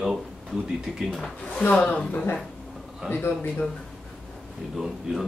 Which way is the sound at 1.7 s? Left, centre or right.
Left.